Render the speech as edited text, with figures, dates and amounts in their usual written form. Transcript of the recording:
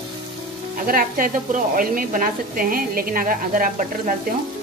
अगर आप चाहे तो पूरा ऑयल में बना सकते हैं, लेकिन अगर आप बटर डालते हो।